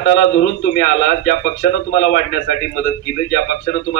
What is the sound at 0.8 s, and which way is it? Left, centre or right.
A man's voice, left.